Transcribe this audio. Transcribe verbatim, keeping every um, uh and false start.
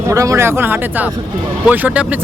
মোটামুটি এখন হাটে চাপ পঁয়ষট্টি আপনি।